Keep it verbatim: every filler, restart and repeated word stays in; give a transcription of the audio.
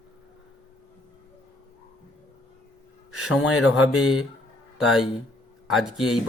সময়ের অভাবে তাই আজকে এই।